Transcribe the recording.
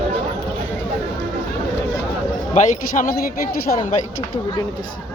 ভাই একটু সামনে থেকে একটু একটু সরেন ভাই, একটু একটু ভিডিও নিতেছি।